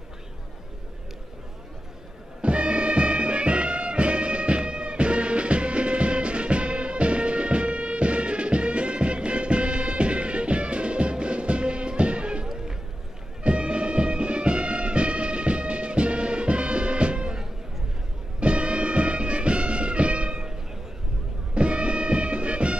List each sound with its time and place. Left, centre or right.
2.4 s music: right
18.4 s music: right
21.5 s music: right